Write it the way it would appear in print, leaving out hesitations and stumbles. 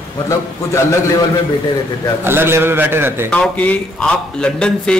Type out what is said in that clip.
मतलब कुछ अलग लेवल में बैठे रहते थे। अलग लेवल में बैठे रहते हैं कि आप लंदन से।